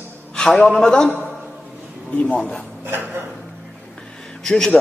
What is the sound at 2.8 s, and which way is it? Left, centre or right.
Speech, right.